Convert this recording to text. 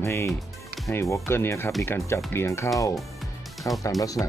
ให้ Walker เนี่ยครับมีการจัดเรียงเข้าตามลักษณะ